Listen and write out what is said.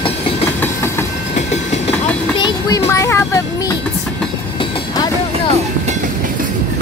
I think we might have a meet. I don't know.